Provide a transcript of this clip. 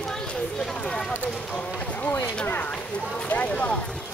不会啦。